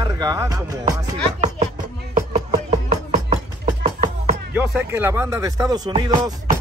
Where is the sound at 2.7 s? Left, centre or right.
Right.